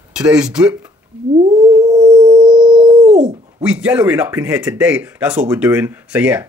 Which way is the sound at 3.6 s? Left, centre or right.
Centre.